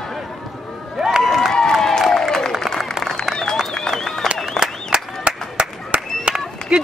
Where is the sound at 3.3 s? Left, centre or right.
Centre.